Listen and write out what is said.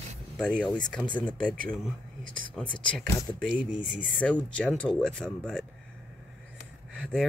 Buddy always comes in the bedroom. He just wants to check out the babies. He's so gentle with them, but they're